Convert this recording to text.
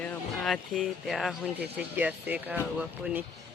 આથી ત્યાં સુધી જગ્યા છે કાળુ બાપુની.